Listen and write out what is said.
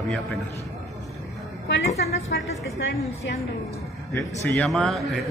Vía penal. ¿Cuáles son las faltas que está denunciando? Se llama